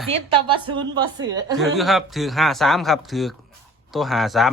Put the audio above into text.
10แต่ว่าศูนย์บ่ซื้อ ถืออยู่ครับถือ53ครับถือ ตัว53